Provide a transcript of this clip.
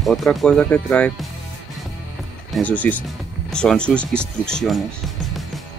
Otra cosa que trae son sus instrucciones.